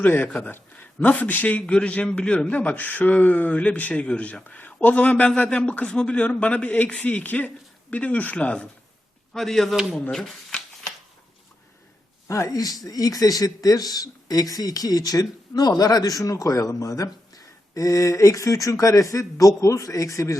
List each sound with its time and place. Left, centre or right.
0.0 s a man's voice: left
9.3 s speech: centre
10.1 s shuffling cards: centre
12.3 s speech: left